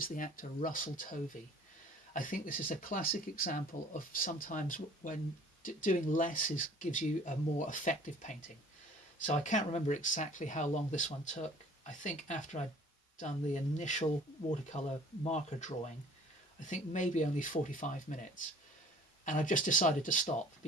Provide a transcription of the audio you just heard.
The actor Russell Tovey. I think this is a classic example of sometimes when doing less gives you a more effective painting. So I can't remember exactly how long this one took. I think after I'd done the initial watercolor marker drawing, I think maybe only 45 minutes. And I just decided to stop.